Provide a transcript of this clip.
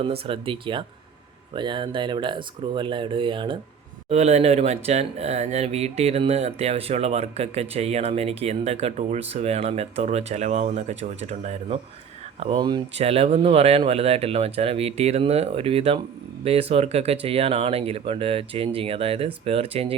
ഒന്ന് ശ്രദ്ധിക്കുക. അപ്പോൾ ഞാൻ എന്തായാലും ഇവിടെ സ്ക്രൂ എല്ലാം ഇടുകയാണ്. അതുപോലെ തന്നെ ഒരു മച്ചാൻ, ഞാൻ വീട്ടിൽ ഇരുന്ന് അത്യാവശ്യമുള്ള വർക്കൊക്കെ ചെയ്യണം, എനിക്ക് എന്തൊക്കെ ടൂൾസ് വേണം, എത്ര രൂപ ചിലവാകും എന്നൊക്കെ ചോദിച്ചിട്ടുണ്ടായിരുന്നു. അപ്പം ചിലവെന്ന് പറയാൻ വലുതായിട്ടില്ല മച്ചാനെ. വീട്ടിൽ ഇരുന്ന് ഒരുവിധം ബേസ് വർക്കൊക്കെ ചെയ്യാനാണെങ്കിൽ, ഇപ്പം ചേഞ്ചിങ്, അതായത് സ്പെയർ ചേഞ്ചിങ്.